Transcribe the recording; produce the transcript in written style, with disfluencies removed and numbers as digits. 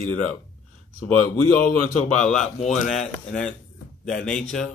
It up. So, but we all going to talk about a lot more of that and that nature.